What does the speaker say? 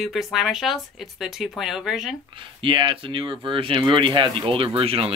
Super Slammer Shellz. It's the 2.0 version. Yeah, it's a newer version. We already had the older version on the